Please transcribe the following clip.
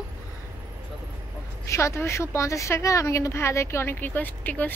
1750 টাকা। আমি কিন্তু ভাইয়াদেরকে অনেক রিকোয়েস্ট টিকোয়েস্ট।